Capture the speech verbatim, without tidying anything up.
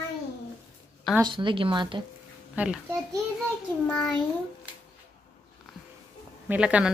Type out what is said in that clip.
Άστον, δεν κοιμάται. Έλα. Γιατί δεν κοιμάει; Μίλα κανονικά.